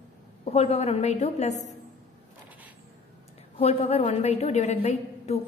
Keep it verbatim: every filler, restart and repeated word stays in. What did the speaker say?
whole power one by two plus whole power one by two divided by two.